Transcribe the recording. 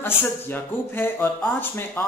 असद याकूब है और आज मैं।